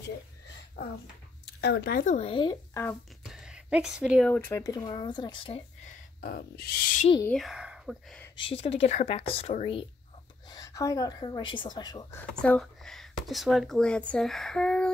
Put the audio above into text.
Oh, and by the way, next video, which might be tomorrow or the next day, she's gonna get her backstory, how I got her, why she's so special. So, just one glance at her.